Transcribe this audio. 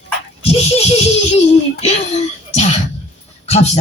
히히히히히. 자, 갑시다.